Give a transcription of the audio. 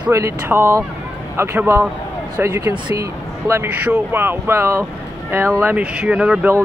Really tall. Okay, well, so as you can see, let me show, wow, well, and let me show you another building.